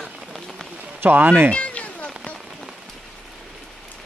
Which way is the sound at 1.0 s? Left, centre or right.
Right.